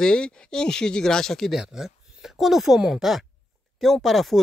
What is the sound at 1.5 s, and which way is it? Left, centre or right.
Speech, centre.